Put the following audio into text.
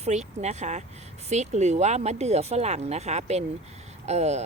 Fig นะคะ fig หรือว่ามะเดื่อฝรั่งนะคะเป็น